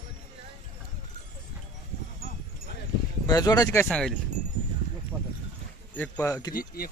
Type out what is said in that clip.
भैया, जोडाची काय सांगायला? एक किती?